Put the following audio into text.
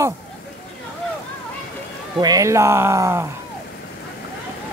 ¡Huela!